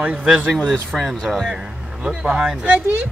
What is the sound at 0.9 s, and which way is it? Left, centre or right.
Speech, centre.